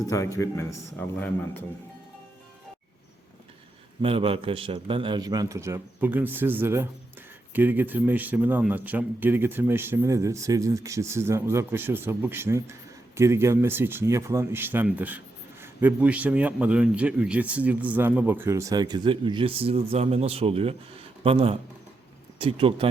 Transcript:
Takip etmeniz. Allah'a emanet olun. Merhaba arkadaşlar, ben Ercüment Hoca. Bugün sizlere geri getirme işlemini anlatacağım. Geri getirme işlemi nedir? Sevdiğiniz kişi sizden uzaklaşırsa bu kişinin geri gelmesi için yapılan işlemdir. Ve bu işlemi yapmadan önce ücretsiz yıldızname bakıyoruz herkese. Ücretsiz yıldızname nasıl oluyor? Bana TikTok'tan